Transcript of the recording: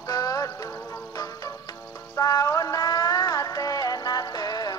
Kedu saona tena.